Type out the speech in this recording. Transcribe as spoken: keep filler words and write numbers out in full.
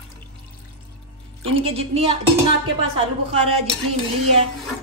यानी कि जितनी जितना आपके पास आलू बुखारा है, जितनी इमली है।